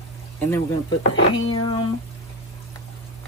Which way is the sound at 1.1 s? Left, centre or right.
Left.